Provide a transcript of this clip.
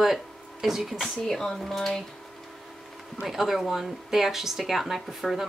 But as you can see on my other one, they actually stick out and I prefer them.